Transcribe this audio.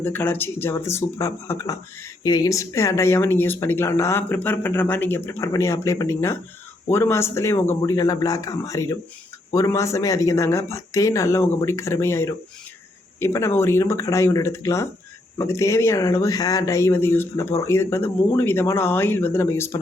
வந்து colour change ஆகிறது சூப்பராக பார்க்கலாம். இதை இன்ஸ்டன்ட் ஹேர் டையாகவும் நீங்கள் யூஸ் பண்ணிக்கலாம். நான் ப்ரிப்பேர் பண்ணுற மாதிரி நீங்கள் ப்ரிப்பேர் பண்ணி அப்ளை பண்ணிங்கன்னா ஒரு மாதத்துலேயே உங்கள் முடி நல்லா பிளாக்காக மாறிடும். ஒரு மாதமே அதிகம் தாங்க, 10 நாளில் உங்கள் முடி கருமையாயிரும். இப்போ நம்ம ஒரு இரும்பு கடாய் ஒன்று எடுத்துக்கலாம். நமக்கு தேவையான அளவு ஹேர் டை வந்து யூஸ் பண்ண போகிறோம். இதுக்கு வந்து 3 விதமான ஆயில் வந்து நம்ம யூஸ் பண்ண.